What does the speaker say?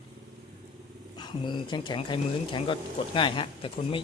มือแข็งๆใครมือแข็งก็กดง่ายฮะ แต่คนไม่